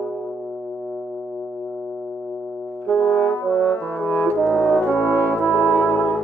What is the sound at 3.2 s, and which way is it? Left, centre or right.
Brass instrument, left.